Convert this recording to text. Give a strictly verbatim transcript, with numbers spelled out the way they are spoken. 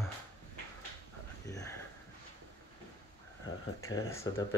Yeah. Okay, so the